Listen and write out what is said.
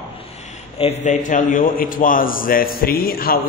If they tell you it was 3, how